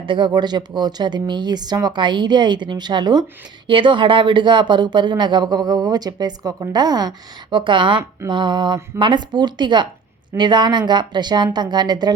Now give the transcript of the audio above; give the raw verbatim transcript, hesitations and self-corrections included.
పెద్దగా కూడా చెప్పుకోవచ్చు, అది మీ ఇష్టం. ఒక ఐదే ఐదు నిమిషాలు ఏదో హడావిడిగా పరుగు పరుగున గబగబ గబగబ చెప్పేసుకోకుండా ఒక మనస్ఫూర్తిగా నిదానంగా ప్రశాంతంగా నిద్ర.